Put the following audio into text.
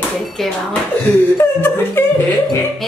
¿Qué vamos? ¿Qué?